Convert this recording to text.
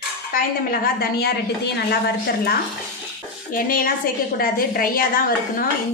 காய்ந்த மிளகாய், தனியாக ரெண்டுத்தையும் நல்லா வறுத்துடலாம். எண்ணெயெல்லாம் சேர்க்கக்கூடாது, ட்ரையாக தான் வறுக்கணும்.